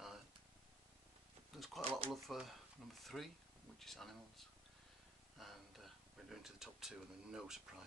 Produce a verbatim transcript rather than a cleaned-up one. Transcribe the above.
Uh, there's quite a lot of love for number three, which is Animals, and uh, we're going to the top two, and there's no surprise.